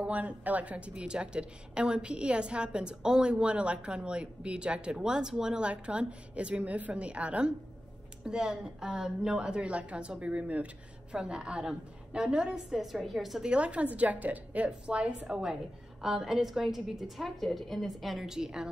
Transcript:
One electron to be ejected. And when PES happens, only one electron will be ejected. Once one electron is removed from the atom, then no other electrons will be removed from that atom. Now notice this right here. So the electron's ejected. It flies away, and it's going to be detected in this energy